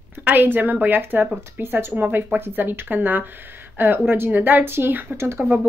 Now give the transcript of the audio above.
A jedziemy, bo ja chcę podpisać umowę i wpłacić zaliczkę na urodziny Dalci. Początkowo